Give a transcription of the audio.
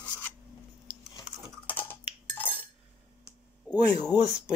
Ой, господи.